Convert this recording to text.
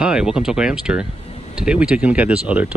Hi, welcome to Hamster. Today we take a look at this other